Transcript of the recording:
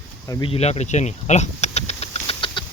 હવે બીજી લાકડી છે નહીં. હાલો.